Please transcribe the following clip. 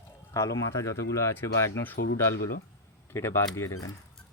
কালো মাথা যতগুলো আছে বা একদম সরু ডালগুলো কেটে বাদ দিয়ে দেবেন।